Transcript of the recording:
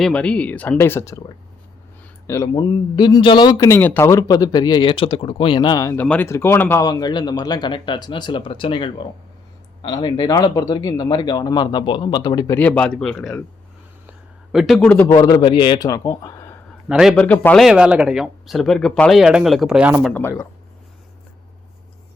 மாதிரி சண்டை சச்சரவுகள் இதில் முடிஞ்ச அளவுக்கு நீங்கள் தவிர்ப்பது பெரிய ஏற்றத்தை கொடுக்கும். ஏன்னா இந்த மாதிரி திரிகோண பாவங்கள் இந்த மாதிரிலாம் கனெக்ட் ஆச்சுன்னா சில பிரச்சனைகள் வரும். அதனால் இன்றைய நாளை பொறுத்த வரைக்கும் இந்த மாதிரி கவனமாக இருந்தால் போதும். மற்றபடி பெரிய பாதிப்புகள் கிடையாது. விட்டு கொடுத்து போகிறதுல பெரிய ஏற்றம் இருக்கும். நிறைய பேருக்கு பழைய வேலை கிடைக்கும். சில பேருக்கு பழைய இடங்களுக்கு பிரயாணம் பண்ணுற மாதிரி வரும்.